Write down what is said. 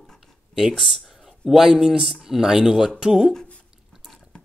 x, y means 9 over 2.